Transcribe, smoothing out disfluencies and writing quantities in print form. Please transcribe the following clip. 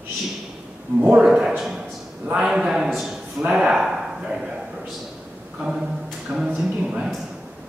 She, more attachments. Lying down is flat out very bad person. Common thinking, right?